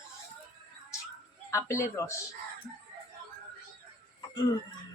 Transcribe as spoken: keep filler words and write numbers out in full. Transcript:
আপেলের রস।